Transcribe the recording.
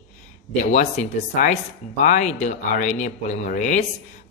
that was synthesized by the RNA polymerase.